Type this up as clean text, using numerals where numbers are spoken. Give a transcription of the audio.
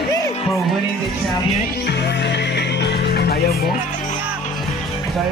For winning the champion. Kaya mo?